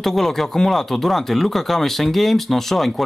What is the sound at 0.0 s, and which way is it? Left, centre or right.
Speech, centre.